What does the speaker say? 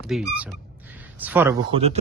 Дивіться. З фари виходить.